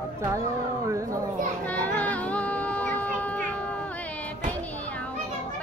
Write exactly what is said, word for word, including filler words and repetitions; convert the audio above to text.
ใจเอ้ยน้อง Ôi, cái đi.